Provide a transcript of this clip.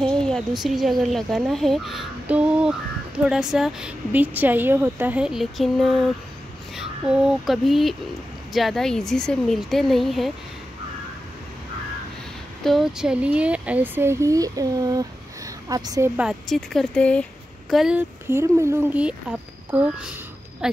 है या दूसरी जगह लगाना है तो थोड़ा सा बीज चाहिए होता है, लेकिन वो कभी ज़्यादा इजी से मिलते नहीं हैं। तो चलिए ऐसे ही आपसे बातचीत करते कल फिर मिलूँगी आपको।